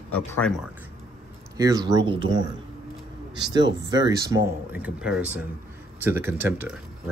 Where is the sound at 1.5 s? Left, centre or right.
Centre.